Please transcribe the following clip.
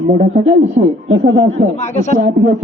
मोडाचा काय विषय तसाच असतो. आत घ्यायची.